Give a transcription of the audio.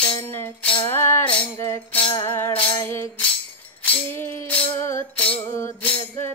तन का रंग काला है यो तो जग।